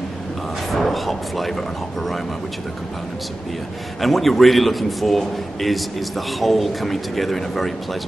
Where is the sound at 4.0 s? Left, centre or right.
Centre.